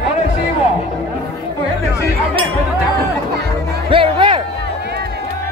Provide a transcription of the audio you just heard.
เอาเลข 4 บ่ เห็นเลข 4 เอาแม่คนจับ เฮ้ย เฮ้ย